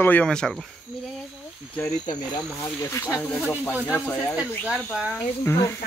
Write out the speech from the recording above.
Solo yo me salvo. Miren eso. Ya ahorita miramos algo Encontramos este lugar, va. Es un